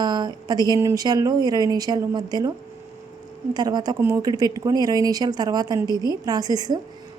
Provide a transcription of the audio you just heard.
15 నిమిషాల్లో 20 నిమిషాల మధ్యలో. తర్వాత ఒక మూకిడి పెట్టుకొని 20 నిమిషాల తర్వాత అండి ఇది ప్రాసెస్.